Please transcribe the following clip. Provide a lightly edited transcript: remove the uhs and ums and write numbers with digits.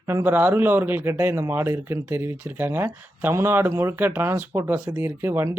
நண்பர் அருள் அவர்கள்கிட்ட இந்த மாடு இருக்குன்னு தெரிவிச்சிருக்காங்க. தமிழ்நாடு முழுக்க டிரான்ஸ்போர்ட் வசதி இருக்குது. வண்டி.